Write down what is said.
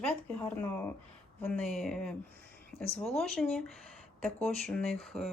Серветки гарно вони зволожені. Також у них.